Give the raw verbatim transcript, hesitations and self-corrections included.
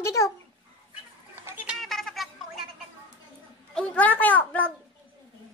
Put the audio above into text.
Joke. Para sa vlog ko, idadagdag mo. Eh, wala kayo, vlog.